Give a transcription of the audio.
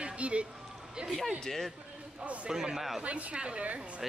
Eat it. Yeah, I did. Put it in my mouth. Playing truth or dare.